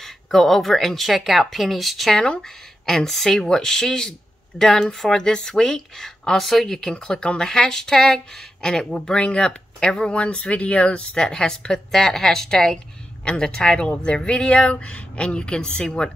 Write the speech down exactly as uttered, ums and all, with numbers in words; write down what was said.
Go over and check out Penny's channel and see what she's done for this week. Also, you can click on the hashtag and it will bring up everyone's videos that has put that hashtag and the title of their video, and you can see what